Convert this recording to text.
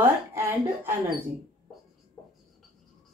Work and energy.